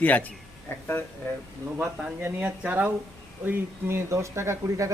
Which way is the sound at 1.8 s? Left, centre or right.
Centre.